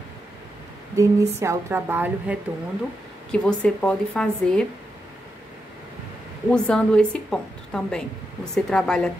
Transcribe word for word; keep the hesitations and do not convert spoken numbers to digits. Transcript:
De iniciar o trabalho redondo, que você pode fazer usando esse ponto também. Você trabalha.